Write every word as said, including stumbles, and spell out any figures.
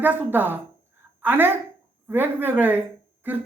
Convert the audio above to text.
सुद्धा अनेक वेगवेगळे.